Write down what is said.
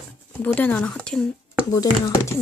모데나랑 하틴.